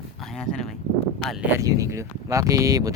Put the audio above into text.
અહીંયા છે ને ભાઈ, આ લેરિયું નીકળ્યું, બાકી બધું.